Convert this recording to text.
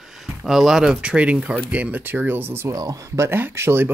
A lot of trading card game materials as well. But actually,